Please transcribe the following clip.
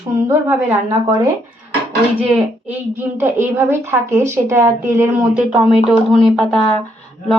সুন্দরভাবে রান্না করে। ওই যে এই ডিমটা এইভাবেই থাকে, সেটা তেলের মধ্যে টমেটো, ধনেপাতা,